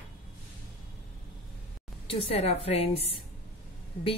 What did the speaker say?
చూసారా ఫ్రెండ్స్,